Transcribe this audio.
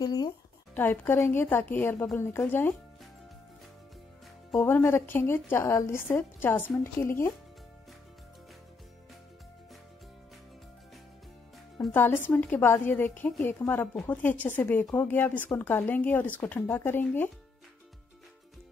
के लिए टाइप करेंगे ताकि एयर बबल निकल जाए। ओवन में रखेंगे 40 से 50 मिनट के लिए। 45 मिनट के बाद ये देखें केक हमारा बहुत ही अच्छे से बेक हो गया। अब इसको निकालेंगे और इसको ठंडा करेंगे।